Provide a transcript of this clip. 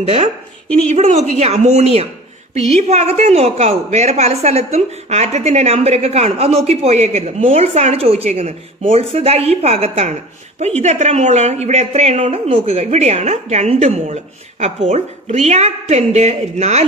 ഇനി ഇവിടെ നോക്കിക്കുക, അമോണിയ. അപ്പൊ ഈ ഭാഗത്തെ നോക്കാവൂ, വേറെ പല സ്ഥലത്തും ആറ്റത്തിന്റെ നമ്പരൊക്കെ കാണും, അത് നോക്കി പോയേക്കരുത്. മോൾസ് ആണ് ചോദിച്ചേക്കുന്നത്. മോൾസ് ഇതാ ഈ ഭാഗത്താണ്. അപ്പൊ ഇത് എത്ര മോളാണ്, ഇവിടെ എത്ര എണ്ണമുണ്ട് നോക്കുക. ഇവിടെയാണ് 2 മോള്. അപ്പോൾ റിയാക്ടന്റ് 4.